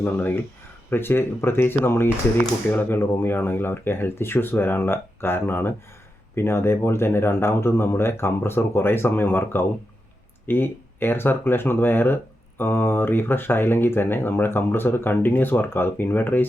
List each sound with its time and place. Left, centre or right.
0.0 s speech: left